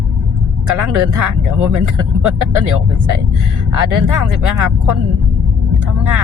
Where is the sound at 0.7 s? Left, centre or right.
Right.